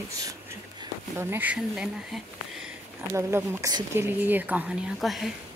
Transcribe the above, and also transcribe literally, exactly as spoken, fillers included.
Donation देना है अलग अलग मकसद के लिए। ये कहानियाँ का है।